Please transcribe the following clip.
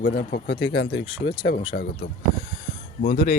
পক্ষ থেকে আন্তরিক শুভেচ্ছা এবং স্বাগত। বন্ধুরা,